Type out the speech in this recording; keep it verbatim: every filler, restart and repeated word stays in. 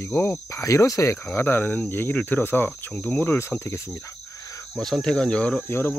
그리고 바이러스에 강하다는 얘기를 들어서 청두무를 선택했습니다. 뭐 선택은 여러, 여러분.